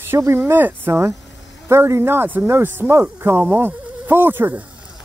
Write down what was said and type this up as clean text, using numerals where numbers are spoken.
She'll be mint, son. 30 knots and no smoke, come on. Full trigger.